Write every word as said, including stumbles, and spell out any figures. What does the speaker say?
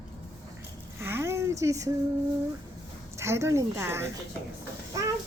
아유, 지수. 잘 돌린다. 몇 개 챙겼어?